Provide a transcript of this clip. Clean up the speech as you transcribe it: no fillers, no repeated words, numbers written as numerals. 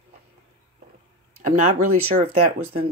I'm not really sure if that was the